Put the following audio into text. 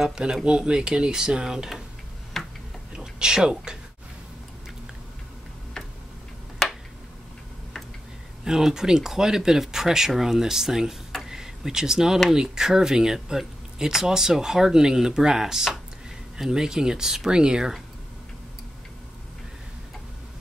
Up and it won't make any sound. It'll choke. Now I'm putting quite a bit of pressure on this thing, which is not only curving it, but it's also hardening the brass and making it springier.